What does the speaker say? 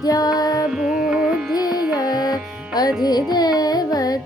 ಬುದ್ಧಿಯ ಅಧಿದೇವತೆ.